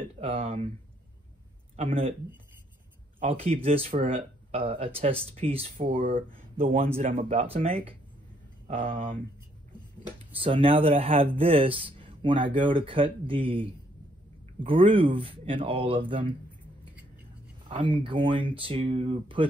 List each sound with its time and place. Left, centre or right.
0.2 s speech: right
1.8 s speech: right
3.2 s speech: right
10.3 s speech: right
17.8 s speech: right